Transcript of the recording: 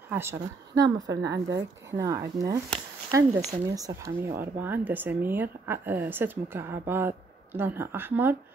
10. هنا مثلا عندك، هنا عندنا عند سمير صفحة 104، عند سمير 6 مكعبات لونها أحمر.